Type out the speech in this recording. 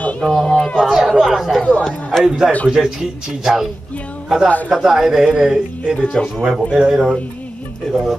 落雨大雨就袂使。啊，你毋知开这市场，较早彼个上厝的无，彼个。